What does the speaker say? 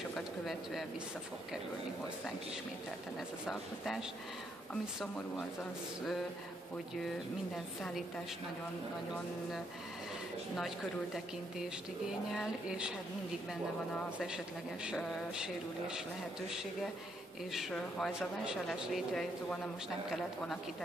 Sokat követően vissza fog kerülni hozzánk ismételten ez az alkotás. Ami szomorú az az, hogy minden szállítás nagyon-nagyon nagy körültekintést igényel, és hát mindig benne van az esetleges sérülés lehetősége, és ha ez a vásárlás létrejött volna, most nem kellett volna.